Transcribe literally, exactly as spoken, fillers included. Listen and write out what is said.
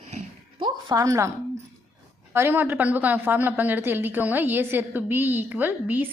இப்போது ஃபார்முலா, பரிமாற்று பண்புக்கான ஃபார்முலா பங்கு எடுத்து எழுதிக்கோங்க. ஏ சேர்ப்பு B equal B.